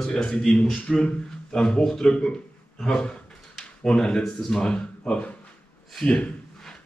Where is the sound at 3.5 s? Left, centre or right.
Centre.